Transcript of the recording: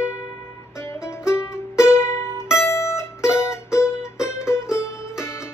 (no speech)